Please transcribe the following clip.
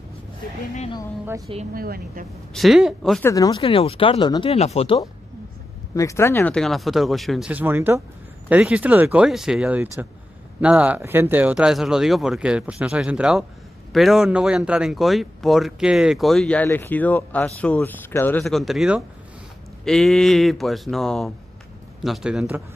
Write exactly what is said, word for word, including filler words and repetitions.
Que tienen un goshuin muy bonito. ¿Sí? Hostia, tenemos que venir a buscarlo. ¿No tienen la foto? Me extraña no tengan la foto del Goshuin. ¿Sí es bonito? ¿Ya dijiste lo de Koi? Sí, ya lo he dicho. Nada, gente, otra vez os lo digo porque por si no os habéis enterado. Pero no voy a entrar en Koi porque Koi ya ha elegido a sus creadores de contenido y pues no, no estoy dentro.